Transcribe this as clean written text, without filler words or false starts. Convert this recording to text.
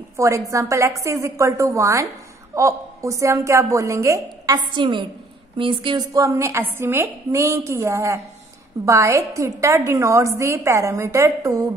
For example x is equal to 1 और उसे हम क्या बोलेंगे? एस्टिमेट, मीन्स कि उसको हमने एस्टिमेट नहीं किया है। By theta denotes the parameter to